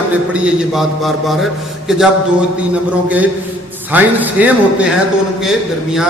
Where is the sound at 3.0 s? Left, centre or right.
Centre.